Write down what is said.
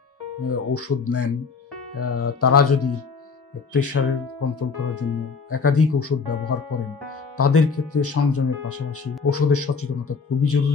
ওষুধ নেন, তারা যদি প্রেশারের কন্ট্রোল করার জন্য একাধিক ওষুধ ব্যবহার করেন, তাদের ক্ষেত্রে সংযমের পাশাপাশি ওষুধের সচেতনতা খুবই জরুরি।